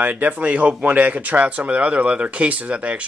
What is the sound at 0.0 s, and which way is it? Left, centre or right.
Speech, right.